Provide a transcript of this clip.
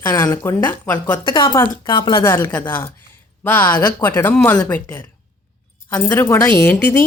అని అనకుండా వాళ్ళు కొత్త కాపలాదారులు కదా, బాగా కొట్టడం మొదలుపెట్టారు. అందరూ కూడా ఏంటిది?